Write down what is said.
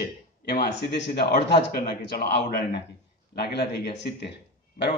એમાં સીધે સીધા અડધા જ કરી નાખી. ચલો, આ ઉડાડી નાખી, એટલે કેટલા થઈ ગયા? 70, બરાબર.